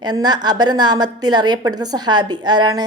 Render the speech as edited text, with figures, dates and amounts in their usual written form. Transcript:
എന്ന അപരനാമത്തിൽ അറിയപ്പെടുന്ന സഹാബി ആരാണ്?